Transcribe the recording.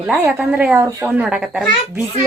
ಇಲ್ಲ, ಯಾಕಂದ್ರೆ ಅವ್ರು ಫೋನ್ ನೋಡಕತ್ತಾರ, ಬಿಸಿ.